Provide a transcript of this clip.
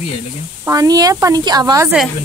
पानी है, पानी की आवाज है।